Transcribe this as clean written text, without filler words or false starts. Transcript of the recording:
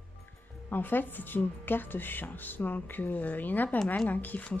En fait, c'est une carte chance. Donc, il y en a pas mal, hein, qui font.